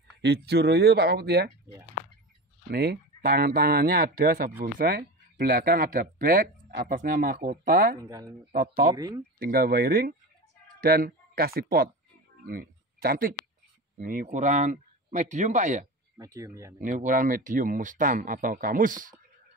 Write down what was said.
Hijau royo Pak Mahfud ya. Ya. Nih, tangan-tangannya ada sahabat bonsai, belakang ada back, atasnya mahkota, tinggal totop, wiring, tinggal wiring dan kasih pot. Ini cantik. Ini ukuran medium Pak ya. Medium ya. Ini ukuran medium mustam atau kamus.